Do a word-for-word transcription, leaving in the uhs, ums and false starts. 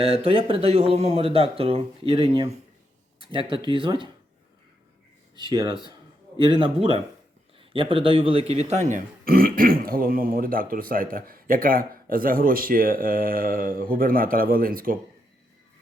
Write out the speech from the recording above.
Е, То я передаю головному редактору Ірині, як то її звати? Ще раз. Ірина Бура. Я передаю велике вітання головному редактору сайта, яка за гроші е, губернатора Волинського.